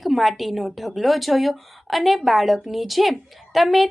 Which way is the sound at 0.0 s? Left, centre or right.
Centre.